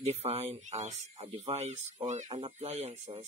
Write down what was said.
Defined as a device or an appliances.